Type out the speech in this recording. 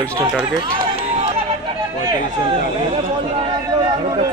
Target. 45 run target.